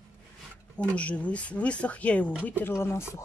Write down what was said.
Он уже высох, я его вытерла насухо.